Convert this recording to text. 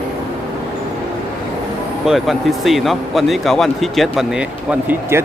เปิดวันที่ 4 เนาะวันนี้กับวันที่ 7วันนี้วันที่ 7